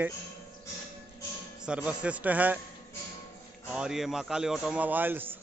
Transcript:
सर्वश्रेष्ठ है। और ये माँ काली ऑटोमोबाइल्स।